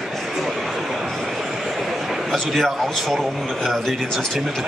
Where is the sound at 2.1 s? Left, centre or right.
Centre.